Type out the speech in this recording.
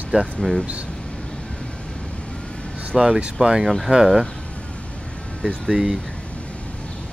Death moves. Slyly spying on her is the